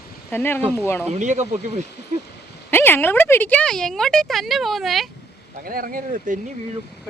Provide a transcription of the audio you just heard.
തന്നെ ഇറങ്ങാൻ പോവാണോ? തുണിയൊക്കെ പൊക്കി പിടി. ഞങ്ങളിവിടെ പിടിക്കാം. എങ്ങോട്ടേ തന്നെ പോകുന്നേ? അങ്ങനെ ഇറങ്ങരുത്, തെന്നി വീഴും.